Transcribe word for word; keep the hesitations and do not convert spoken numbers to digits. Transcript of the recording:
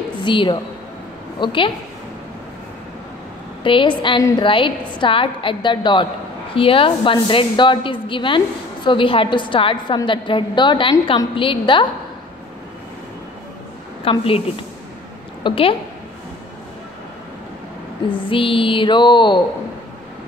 Zero. Okay. Trace and write, start at the dot. Here one red dot is given, so we have to start from that red dot and complete the complete it. Okay. Zero.